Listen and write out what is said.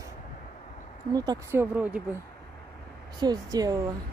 Ну так все вроде бы. Все сделала.